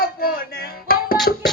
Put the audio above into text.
போனேன்.